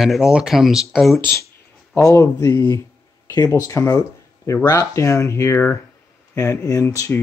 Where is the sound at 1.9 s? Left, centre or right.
Left.